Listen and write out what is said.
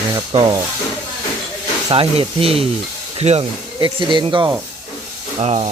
นะครับก็ สาเหตุที่เครื่อง Accident ก็